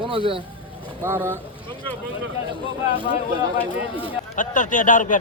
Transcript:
કોનો છે? 12. 17 થી 18 રૂપિયા.